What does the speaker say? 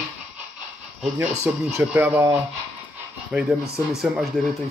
Hodně osobní přeprava, vejde se mi sem až 9.